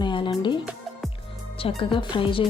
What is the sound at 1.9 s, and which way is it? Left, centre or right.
Speech, centre.